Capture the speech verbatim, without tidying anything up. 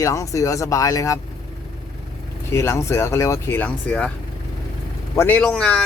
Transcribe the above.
หลังเสือสบายเลยครับ ขี่หลังเสือเขาเรียกว่าขี่หลังเสือ วันนี้โรงงาน